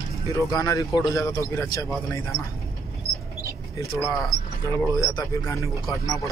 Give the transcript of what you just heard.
फिर वो गाना रिकॉर्ड हो जाता तो फिर अच्छा बात नहीं था ना, फिर थोड़ा गड़बड़ हो जाता, फिर गाने को काटना पड़ता।